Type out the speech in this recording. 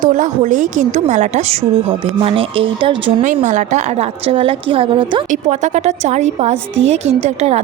তোলা হলেই কিন্তু মেলাটা শুরু হবে, মানে এইটার জন্যই মেলাটা। আর রাত্রেবেলা কি হয় বলতো, এই পতাকাটা চারিপাশ দিয়ে কিন্তু একটা।